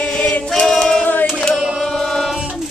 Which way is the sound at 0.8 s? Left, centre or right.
Centre.